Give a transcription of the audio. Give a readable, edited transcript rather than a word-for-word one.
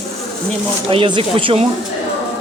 Не можу. А язик по чому?